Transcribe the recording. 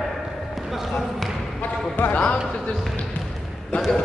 No, przecież.